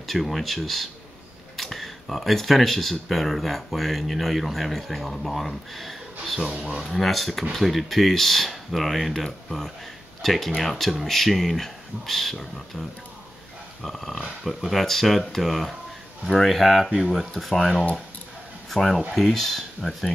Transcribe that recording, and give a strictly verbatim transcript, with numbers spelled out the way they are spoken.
Two inches. Uh, it finishes it better that way, and you know you don't have anything on the bottom. So, uh, and that's the completed piece that I end up uh, taking out to the machine. Oops, sorry about that. Uh, but with that said, uh, very happy with the final, final piece. I think.